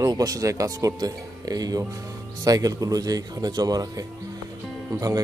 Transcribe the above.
ওপাশে যায় কাজ করতে। এই সাইকেলগুলো যে এইখানে জমা রাখে, ভাঙা।